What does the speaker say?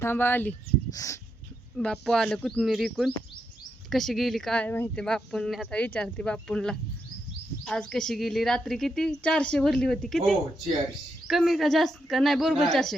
थांबा, आली. बापू आलं कोथमीर इकून. कशी गेली काय माहिती बापूंनी. आता विचारते बापूंला आज कशी गेली. रात्री किती 400 भरली होती किती? हो, 400. कमी का जास्त का नाही? बरोबर. नाही. 400.